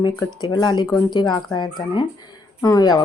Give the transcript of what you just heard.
ಕಟ್ತೀವಲ್ಲ, ಅಲ್ಲಿ ಗೊಂತಿಗೆ ಹಾಕ್ತಾ ಇರ್ತಾನೆ. ಯಾವಾಗ.